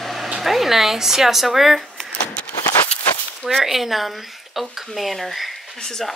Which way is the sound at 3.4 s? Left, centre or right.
Centre.